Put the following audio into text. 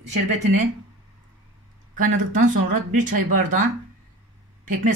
Şerbetini kaynadıktan sonra bir çay bardağı pekmez.